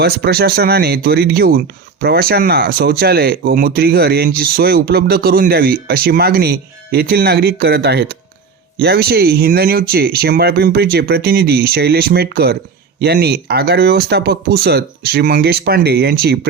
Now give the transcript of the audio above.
बस प्रशासनाने त्वरित घेऊन प्रवाशांना शौचालय व मूत्रीघर यांची सोय उपलब्ध करून द्यावी, अशी मागणी येथील नागरिक करत आहेत. याविषयी हिंद न्यूजचे शेंबाळ पिंपरीचे प्रतिनिधी शैलेश मेटकर यांनी आगार व्यवस्थापक पुसद श्री मंगेश पांडे यांची.